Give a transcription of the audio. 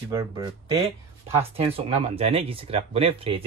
Verb-de past tense ong·na man·jane, gisik rakbone present.